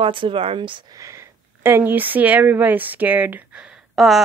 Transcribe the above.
Lots of arms. And you see everybody's scared.